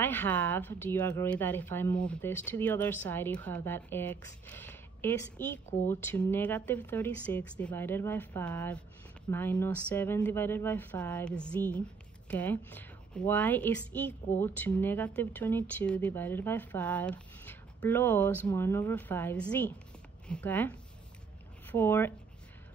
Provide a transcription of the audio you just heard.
I have, do you agree that if I move this to the other side, you have that x is equal to negative 36 divided by 5 minus 7 divided by 5 z, okay? Y is equal to negative 22 divided by 5 plus 1 over 5z, okay? For